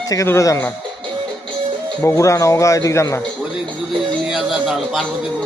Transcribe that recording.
থেকে দূরে যান না, বগুড়া, নওগাঁ এদিক যান না? ওদিক যদি নিয়ে যায় তাহলে পার্বতীপুর।